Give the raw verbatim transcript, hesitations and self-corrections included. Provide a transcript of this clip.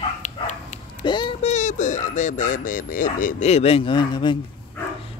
Ve, ve, ve, ve, ve, ve, ve, ve, venga, venga, venga.